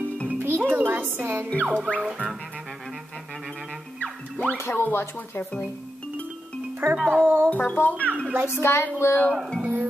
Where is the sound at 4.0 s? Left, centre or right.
Left.